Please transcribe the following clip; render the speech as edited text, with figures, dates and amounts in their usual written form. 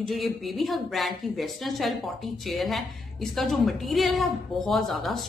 जो ये बेबी हग ब्रांड की western style potty chair है, इसका जो मटेरियल है बहुत ज्यादा।